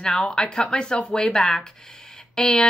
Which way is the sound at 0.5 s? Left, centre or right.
Left.